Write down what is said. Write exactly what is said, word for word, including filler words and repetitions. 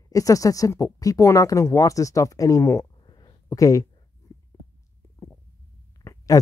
It's just that simple. People are not gonna watch this stuff anymore. Okay?